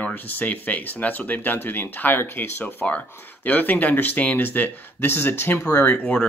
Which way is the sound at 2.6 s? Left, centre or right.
Left.